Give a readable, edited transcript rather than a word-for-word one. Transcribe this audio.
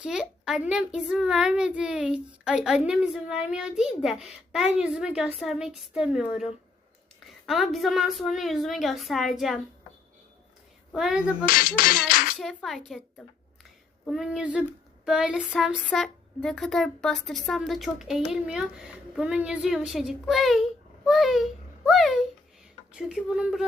Ki annem izin vermedi. Ay, annem izin vermiyor değil de ben yüzümü göstermek istemiyorum. Ama bir zaman sonra yüzümü göstereceğim. Bu arada bakın, ben bir şey fark ettim. Bunun yüzü böyle semsert, ne kadar bastırsam da çok eğilmiyor. Bunun yüzü yumuşacık. Vay vay vay. Çünkü bunun